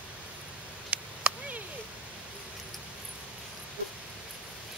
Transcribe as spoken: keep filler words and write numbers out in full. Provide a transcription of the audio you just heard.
Hey.